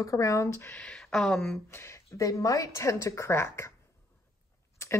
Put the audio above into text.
Look around, they might tend to crack. And